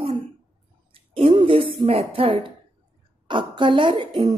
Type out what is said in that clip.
In this method, a color